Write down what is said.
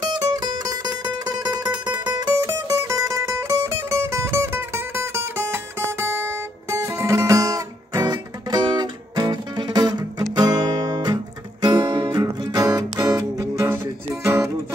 প্রতিদিন কত খবর আসে যে কাগজে।